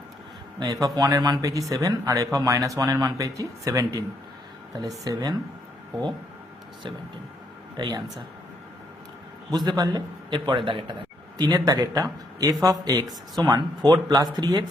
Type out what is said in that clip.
F of ওয়ানের মান পেয়েছি 7 আর F of minus ওয়ানের মান পেয়েছি 17। তাহলে 7 ও 17, এটাই অ্যান্সার। বুঝতে পারলে? এরপরের দাগেরটা দেখ। তিনের দাগেরটা, F of x সমান 4 প্লাস 3 এক্স।